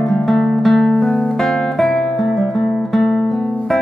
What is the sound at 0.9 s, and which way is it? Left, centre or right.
Music, left.